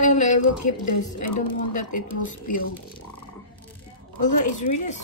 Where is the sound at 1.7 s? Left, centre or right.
Left.